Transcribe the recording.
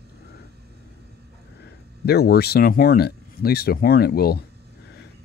They're worse than a hornet. At least a hornet will